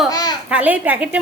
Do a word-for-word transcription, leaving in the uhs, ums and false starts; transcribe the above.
তাহলে এই প্যাকেটের।